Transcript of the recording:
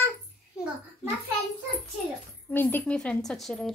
మా ఫ్రెండ్స్ వచ్చారు. మీ ఇంటికి మీ ఫ్రెండ్స్ వచ్చారు.